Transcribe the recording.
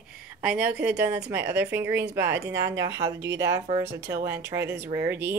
I know I could have done that to my other figurines, but I did not know how to do that first until when I tried this Rarity.